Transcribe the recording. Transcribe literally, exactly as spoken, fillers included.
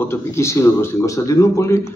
Τοπική Σύνοδο στην Κωνσταντινούπολη.